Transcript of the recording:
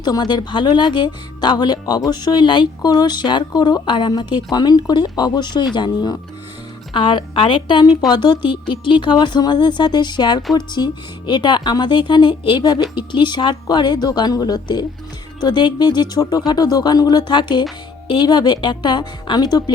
তোমাদের ভালো লাগে তাহলে অবশ্যই লাইক করো, শেয়ার করো আর আমাকে কমেন্ট করে অবশ্যই জানিও। আর আরেকটা আমি পদ্ধতি ইডলি খাওয়ার তোমাদের সাথে শেয়ার করছি। এটা আমাদের এখানে এইভাবে ইডলি সার্ভ করে দোকানগুলোতে। তো দেখবে যে ছোটোখাটো দোকানগুলো থাকে, এইভাবে একটা আমি তো।